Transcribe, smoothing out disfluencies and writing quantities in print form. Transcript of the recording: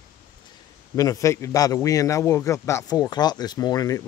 Been affected by the wind. I woke up about 4 o'clock this morning. It